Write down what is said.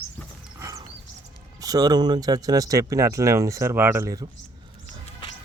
Showroom నుంచి వచ్చిన stepney అట్లనే ఉంది సార్, వాడలేరు.